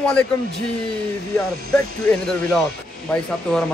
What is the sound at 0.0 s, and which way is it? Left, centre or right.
Speech, centre.